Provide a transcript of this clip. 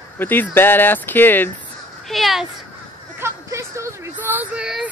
With these badass kids. He has a couple pistols, a revolver.